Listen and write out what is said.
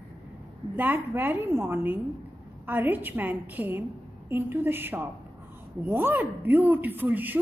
That very morning, a rich man came into the shop. "What beautiful shoes!"